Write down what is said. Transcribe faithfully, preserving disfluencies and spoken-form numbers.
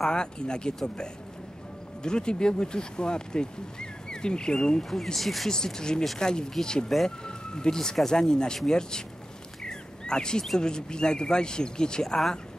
A i na getto B. Druty biegły tuż koło apteki w tym kierunku i ci wszyscy, którzy mieszkali w giecie B, byli skazani na śmierć, a ci, którzy znajdowali się w giecie A,